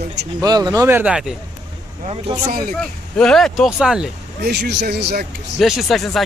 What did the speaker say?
Bo'ldi, nomerni ayting. 90lik. 90lik. 588. 588.